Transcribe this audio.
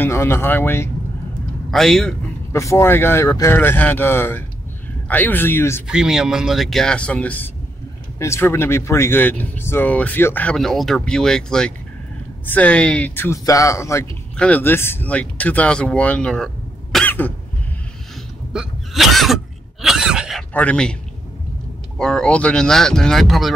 On the highway. Before I got it repaired, I usually use premium unleaded gas on this, and it's proven to be pretty good. So if you have an older Buick, like say 2000, like kind of this, like 2001 or pardon me, or older than that, then I probably